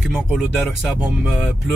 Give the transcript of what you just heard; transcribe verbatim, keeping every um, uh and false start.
كيما نقولوا داروا حسابهم.